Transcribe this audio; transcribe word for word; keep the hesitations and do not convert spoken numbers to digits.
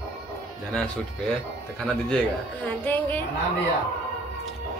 जाना है शूट पे तो खाना दीजिएगा? हाँ देंगे। भैया।